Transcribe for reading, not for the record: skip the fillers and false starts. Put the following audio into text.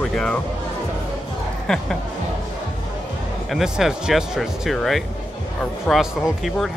We go. And this has gestures too, right? Across the whole keyboard?